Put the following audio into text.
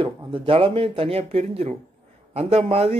அந்த ஜலமே தனியாக பிரிஞ்சிரும். அந்த மாதிரி.